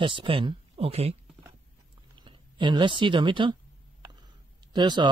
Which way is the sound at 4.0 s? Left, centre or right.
Centre.